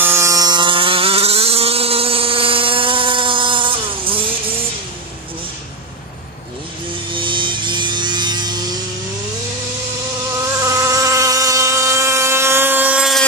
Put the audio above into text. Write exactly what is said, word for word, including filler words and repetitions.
(no speech)